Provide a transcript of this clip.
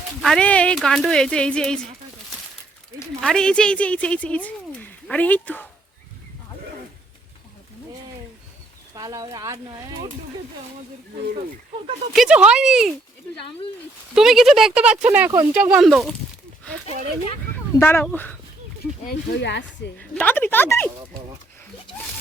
আরে এই গান্ডু, এই যে, এই যে, এই যে, আরে এই যে, এই যে, এই যে, এই যে, এই যে, আরে এই তো। কিছু হয়নি, তুমি কিছু দেখতে পাচ্ছ না এখন, চোখ বন্ধ। দাঁড়াও, তাড়াতাড়ি তাড়াতাড়ি।